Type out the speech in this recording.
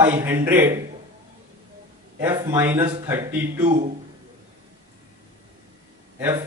By 100 F minus 32 F।